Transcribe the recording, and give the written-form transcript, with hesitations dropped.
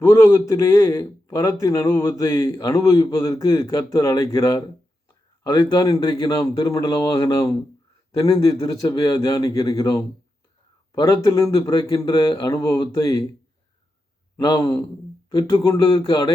பூலோகத்திலேயே பரத்தின் அனுபவத்தை அனுபவிப்பதற்கு கர்த்தர் அழைக்கிறார். அதைத்தான் இன்றைக்கு நாம் திருமண்டலமாக நாம் தென்னிந்திய திருச்சபையாக தியானிக்க இருக்கிறோம். பரத்திலிருந்து பிறக்கின்ற அனுபவத்தை நாம் பெற்றுக்கொண்டதற்கு.